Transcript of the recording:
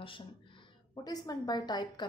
What is meant by type